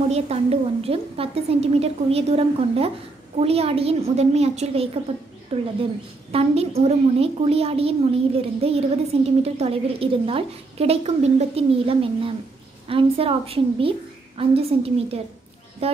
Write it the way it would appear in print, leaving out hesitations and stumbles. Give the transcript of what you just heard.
மூடிய தண்டு ஒன்று 10 சென்டிமீட்டர் குவிய தூரம் கொண்ட குழியாடியின் முதன்மை அச்சில் வைக்கப்பட்டுள்ளது. தண்டின் ஒரு முனை குழியாடியின் முனையிலிருந்து 20 சென்டிமீட்டர் தொலைவில் இருந்தால் கிடைக்கும் பிம்பத்தின் நீளம் என்ன? Answer option B 5 centimetre.